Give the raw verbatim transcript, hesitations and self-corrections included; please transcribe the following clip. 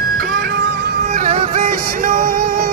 Guru Vishnu.